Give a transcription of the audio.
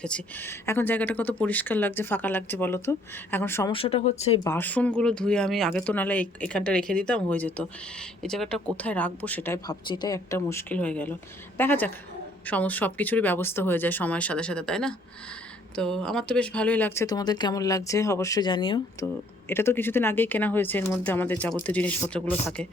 রেখেছি। এখন জায়গাটা কত পরিষ্কার লাগছে, ফাঁকা লাগছে বলো তো। এখন সমস্যাটা হচ্ছে এই বাসনগুলো ধুয়ে আমি আগে তো নাহলে এখানটা রেখে দিতাম, হয়ে যেত। এই জায়গাটা কোথায় রাখবো সেটাই ভাবছি, এটাই একটা মুশকিল হয়ে গেল। দেখা যাক, সব কিছুরই ব্যবস্থা হয়ে যায় সময়ের সাথে সাথে, তাই না? তো আমার তো বেশ ভালোই লাগছে, তোমাদের কেমন লাগছে অবশ্যই জানিও। তো এটা তো কিছুদিন আগেই কেনা হয়েছে, এর মধ্যে আমাদের যাবতীয় জিনিসপত্রগুলো থাকে।